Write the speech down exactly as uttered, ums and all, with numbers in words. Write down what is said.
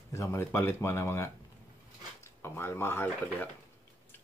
Isang malit-palit mo na mga pamahal-mahal pa diha.